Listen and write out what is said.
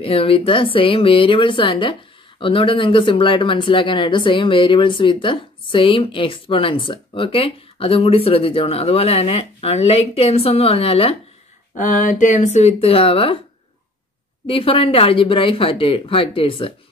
With same variables and, ഒന്നുകൂടെ നിങ്ങൾക്ക് സിമ്പിളായിട്ട് മനസ്സിലാക്കാനായിട്ട്, same variables with same exponents. Okay, അതും കൂടി ശ്രദ്ധിച്ചോണം. അതുപോലെ തന്നെ അൺലൈക്ക് ടേംസ് എന്ന് പറഞ്ഞാൽ terms with have different algebraic factors.